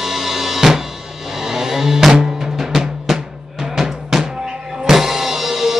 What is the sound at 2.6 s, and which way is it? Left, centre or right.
Drum, centre.